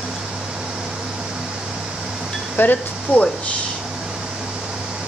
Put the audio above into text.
Para depois.